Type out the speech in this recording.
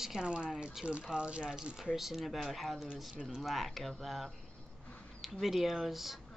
Just kind of wanted to apologize in person about how there's been lack of videos.